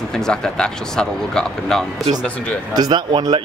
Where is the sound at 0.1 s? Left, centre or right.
Centre.